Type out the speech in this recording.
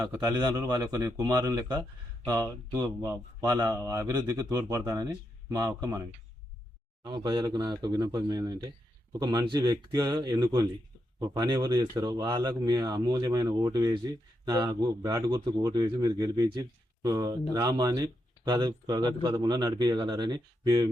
తల్లిదండ్రులు వాళ్ళ యొక్క నేను కుమారుని లెక్క వాళ్ళ అభివృద్ధికి తోడ్పడతానని మా యొక్క మనవి. గ్రామ ప్రజలకు నా యొక్క విన్నపం ఏంటంటే, ఒక మంచి వ్యక్తిగా ఎన్నుకోండి. ఒక పని ఎవరు చేస్తారో వాళ్ళకు మీ అమూల్యమైన ఓటు వేసి, నా బ్యాటు గుర్తుకు ఓటు వేసి మీరు గెలిపించి గ్రామాన్ని ప్రగతి పథంలో నడిపించగలరని.